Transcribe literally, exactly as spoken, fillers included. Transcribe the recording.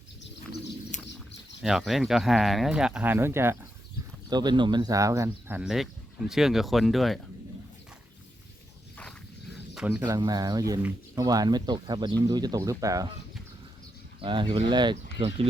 หยอกเล่นกับห่านก็อย่าห่านเพิ่งจะ โตเป็นหนุ่มเป็นสาวกันห่านเล็กมันเชื่องกับคนด้วย ฝนกำลังมาเมื่อเย็นเมื่อวานไม่ตกครับ วันนี้ไม่รู้จะตกหรือเปล่า มาคือวันแรกลองกิน